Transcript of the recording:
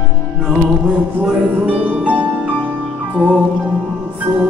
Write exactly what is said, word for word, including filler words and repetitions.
No me puedo conformar.